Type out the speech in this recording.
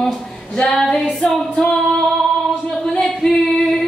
J'avais 100 ans, je me reconnais plus.